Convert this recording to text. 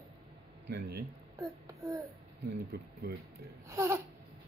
何？プップ。何プップって。